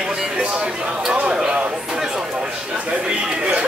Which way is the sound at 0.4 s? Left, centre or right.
Right.